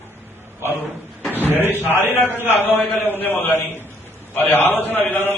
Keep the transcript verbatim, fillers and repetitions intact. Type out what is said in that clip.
వాళ్ళు శరీ- శారీరకంగా అంగవైకల్యం ఉందేమో కానీ వారి ఆలోచన విధానం.